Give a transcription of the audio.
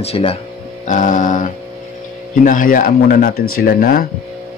Sila. Hinahayaan muna natin sila na.